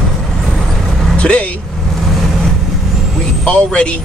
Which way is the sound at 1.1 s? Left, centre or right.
Left.